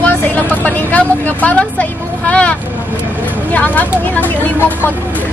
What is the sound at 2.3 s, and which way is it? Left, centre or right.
Vehicle, centre.